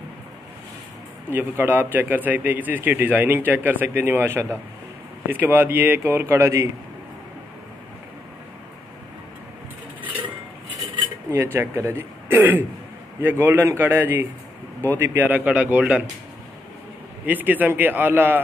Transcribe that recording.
ये कड़ा आप चेक कर सकते हैं, इसकी डिज़ाइनिंग चेक कर सकते हैं जी माशाल्लाह। इसके बाद ये एक और कड़ा जी, ये चेक करें जी। ये गोल्डन कड़ा है जी, बहुत ही प्यारा कड़ा गोल्डन। इस किस्म के आला।